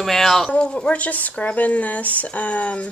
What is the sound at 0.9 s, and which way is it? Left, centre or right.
Speech, left.